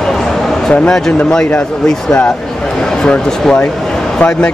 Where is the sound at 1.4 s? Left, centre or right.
Centre.